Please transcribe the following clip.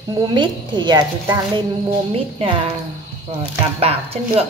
Mua mít thì chúng ta nên mua mít đảm bảo chất lượng.